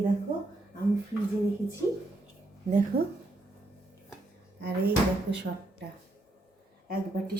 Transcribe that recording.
দেখো আমি ফ্রিজে রেখেছি, দেখো। আর এই দেখো শটটা, এক বাটি।